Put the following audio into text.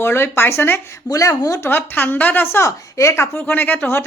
লৈ পাইছনে? বোলে হো, তহঁত ঠাণ্ডাত আছ, এই কাপোৰখনকে তহঁতে।